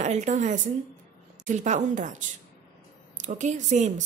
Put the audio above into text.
Eltern heißen Shilpa und Raj. Okay, same.